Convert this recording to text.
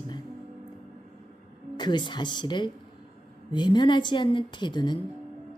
그 사실을 외면하지 않는 태도는